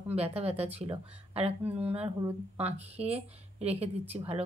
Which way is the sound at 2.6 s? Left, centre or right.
Centre.